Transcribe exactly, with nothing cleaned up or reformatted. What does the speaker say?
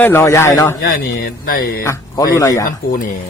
เนาะยายเนาะ ย่ายนี่ได้ อ่ะขอดูหน่อยอย่า น้ำปูนี่